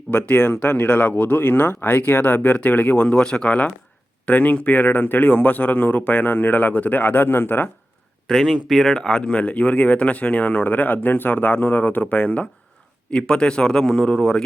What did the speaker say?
ಭತ್ಯೆ ಅಂತ ನೀಡಲಾಗುವುದು. ಇನ್ನು ಆಯ್ಕೆಯಾದ ಅಭ್ಯರ್ಥಿಗಳಿಗೆ ಒಂದು ವರ್ಷ ಕಾಲ ಟ್ರೈನಿಂಗ್ ಪೀರಿಯಡ್ ಅಂತೇಳಿ 9100 ರೂಪಾಯಿಯನ್ನು ನೀಡಲಾಗುತ್ತದೆ. ಅದಾದ ನಂತರ ಟ್ರೈನಿಂಗ್ ಪೀರಿಯಡ್ ಆದಮೇಲೆ ಇವರಿಗೆ ವೇತನ ಶ್ರೇಣಿಯನ್ನು ನೋಡಿದ್ರೆ 18,660 ರೂಪಾಯಿಂದ 25,300ರವರೆಗೆ.